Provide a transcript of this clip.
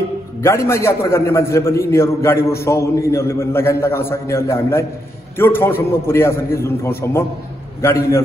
गाडीमा यात्रा गर्ने मान्छेले पनि यिनीहरू गाडीको सौ हुन्, यिनीहरूले पनि लगानी लगाएको छ, यिनीहरूले हामीलाई त्यो ठाउँसम्म पुर्याएका छन् कि जुन ठाउँसम्म गाडी यिनीहरू।